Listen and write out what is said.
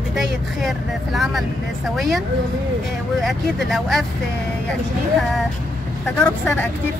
بداية خير في العمل سويا، وأكيد الأوقاف يعني ليها تجارب سابقة كتير.